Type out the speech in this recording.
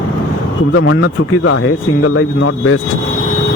तुमचं म्हणणं चुकीचं आहे. Single life is not best.